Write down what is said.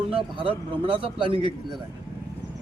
पूर्ण भारत भ्रमणाचं प्लॅनिंग हे केलेलं आहे.